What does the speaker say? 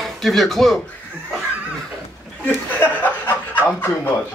Give you a clue. I'm too much.